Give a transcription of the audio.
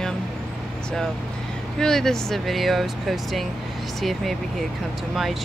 So really this is a video I was posting to see if maybe he had come to my